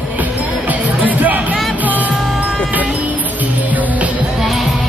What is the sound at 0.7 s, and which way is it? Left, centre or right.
Music, right.